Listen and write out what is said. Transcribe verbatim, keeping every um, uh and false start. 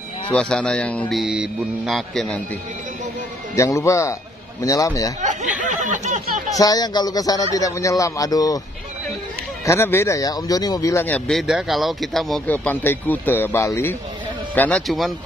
Suasana yang di Bunaken nanti. Jangan lupa menyelam ya. Sayang kalau ke sana tidak menyelam, aduh. Karena beda ya, Om Joni mau bilang ya, beda kalau kita mau ke Pantai Kuta, Bali. Karena cuman